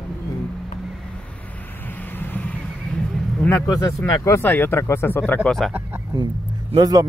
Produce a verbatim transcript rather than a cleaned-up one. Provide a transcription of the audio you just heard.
Mm. Una cosa es una cosa y otra cosa es otra cosa. Mm. No es lo